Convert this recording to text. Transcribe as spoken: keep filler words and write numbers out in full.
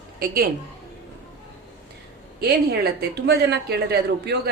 Again ಏನು ಹೇಳುತ್ತೆ? ತುಂಬ ಜನ ಕೇಳಿದ್ರೆ ಅದರ ಉಪಯೋಗ.